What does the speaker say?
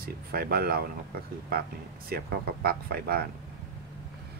ไฟบ้านเรานะครับ ก็คือปลั๊กนี้เสียบเข้ากับปลั๊กไฟบ้าน